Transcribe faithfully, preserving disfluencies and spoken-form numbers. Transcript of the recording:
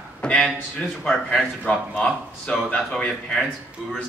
And students require parents to drop them off, so that's why we have parents, Ubers,